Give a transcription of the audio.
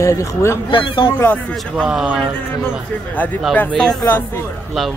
هذه خويا؟ Persan classique. تبارك الله. هذه persan classique. اللهم.